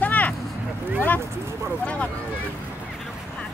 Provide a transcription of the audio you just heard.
过来，过来。